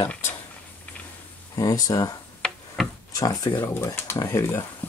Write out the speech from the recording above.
Out. Okay, so trying to figure it out way. Alright, here we go.